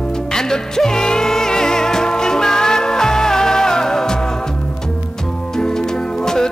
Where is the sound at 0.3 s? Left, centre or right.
Centre.